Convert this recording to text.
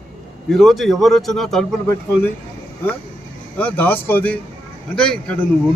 ఈరోజు ఎవరు వచ్చినా తలుపులు పెట్టుకొని దాసుకోది అంటే ఇక్కడ నువ్వు.